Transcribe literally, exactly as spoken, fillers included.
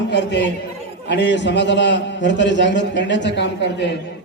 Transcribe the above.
करते आणि समाजाला खरं तरी जागृत करण्याचं काम करते.